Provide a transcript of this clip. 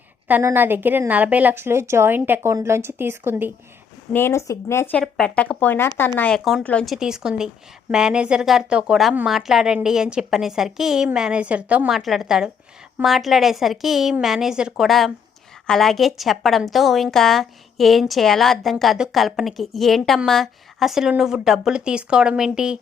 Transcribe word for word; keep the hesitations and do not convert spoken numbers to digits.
తను నా దగ్గర నలభై లక్షలు జాయింట్ అకౌంట్లోంచి తీసుకుంది. నేను సిగ్నేచర్ పెట్టకపోయినా తను నా అకౌంట్లోంచి తీసుకుంది. మేనేజర్ గారితో కూడా మాట్లాడండి అని చెప్పనేసరికి మేనేజర్తో మాట్లాడతాడు. మాట్లాడేసరికి మేనేజర్ కూడా అలాగే చెప్పడంతో ఇంకా ఏం చేయాలో అర్థం కాదు కల్పనకి. ఏంటమ్మా అసలు నువ్వు డబ్బులు తీసుకోవడం ఏంటి?